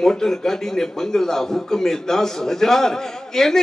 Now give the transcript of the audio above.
Motor ગાડીને બંગલા હુકમે 10,000 એને.